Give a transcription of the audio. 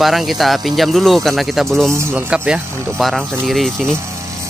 Parang kita pinjam dulu karena kita belum lengkap ya untuk parang sendiri di sini.